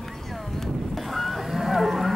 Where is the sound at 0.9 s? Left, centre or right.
Centre.